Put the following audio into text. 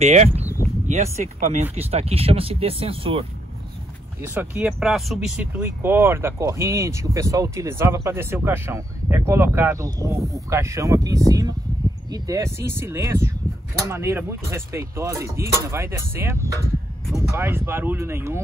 Aberto, e esse equipamento que está aqui chama-se descensor. Isso aqui é para substituir corda, corrente que o pessoal utilizava para descer o caixão. É colocado o caixão aqui em cima e desce em silêncio, de uma maneira muito respeitosa e digna, vai descendo, não faz barulho nenhum.